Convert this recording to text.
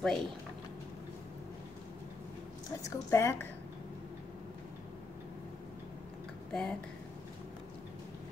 Way. Let's go back. Go back.